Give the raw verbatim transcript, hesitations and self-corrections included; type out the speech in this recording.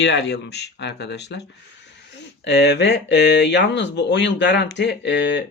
Birer yılmış arkadaşlar. E, ve e, yalnız bu on yıl garanti e,